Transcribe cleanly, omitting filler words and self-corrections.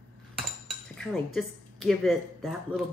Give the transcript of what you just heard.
To kind of just give it that little